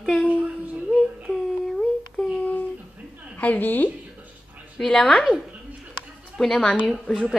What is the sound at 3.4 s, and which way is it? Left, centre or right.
Speech, left.